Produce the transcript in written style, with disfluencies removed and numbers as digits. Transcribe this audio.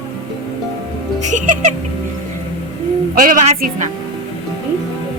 ওইভাবে হাসিস না।